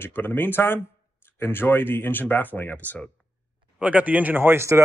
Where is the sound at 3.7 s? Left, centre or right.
Centre.